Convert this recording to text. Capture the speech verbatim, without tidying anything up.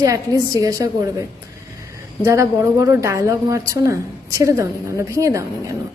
At least জিজ্ঞাসা করবে। যারা বড় বড় ডায়লগ মারছো না, ছেড়ে দাওনি কেন, ভেঙে দাওনি কেন?